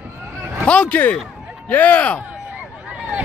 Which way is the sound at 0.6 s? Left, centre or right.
Centre.